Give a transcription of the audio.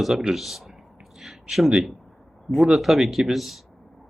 Yazabiliriz. Şimdi burada tabii ki biz